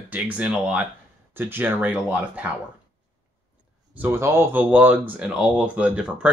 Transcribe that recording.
Digs in a lot to generate a lot of power. So with all of the lugs and all of the different pressure